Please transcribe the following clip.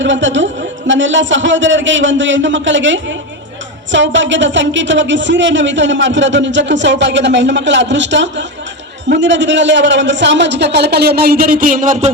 ಇರುವಂತದ್ದು ನನ್ನೆಲ್ಲ ಸಹೋದರರಿಗೆ, ಈ ಒಂದು ಹೆಣ್ಣು ಮಕ್ಕಳಿಗೆ ಸೌಭಾಗ್ಯದ ಸಂಕೇತವಾಗಿ ಸೀರೆಯನ್ನು ವಿತರಣೆ ಮಾಡ್ತಿರೋದು ನಿಜಕ್ಕೂ ಸೌಭಾಗ್ಯ, ನಮ್ಮ ಹೆಣ್ಣು ಮಕ್ಕಳ ಅದೃಷ್ಟ. ಮುಂದಿನ ದಿನಗಳಲ್ಲಿ ಅವರ ಒಂದು ಸಾಮಾಜಿಕ ಕಳಕಳಿಯನ್ನ ಇದೇ ರೀತಿ.